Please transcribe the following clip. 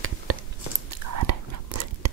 Good. And it rubs it.